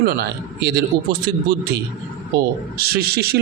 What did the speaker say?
তুলনায় এদের উপস্থিত বুদ্ধি ও সৃষ্টিশীল।